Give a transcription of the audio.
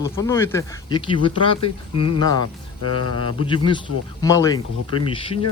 Телефонуєте, які витрати на будівництво маленького приміщення.